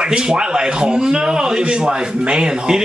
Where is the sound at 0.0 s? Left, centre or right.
Centre.